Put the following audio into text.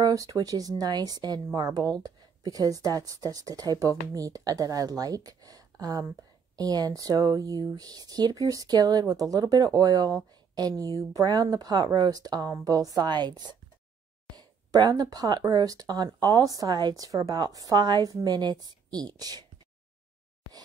Roast, which is nice and marbled, because that's the type of meat that I like. And so you heat up your skillet with a little bit of oil and you brown the pot roast on both sides. Brown the pot roast on all sides for about 5 minutes each.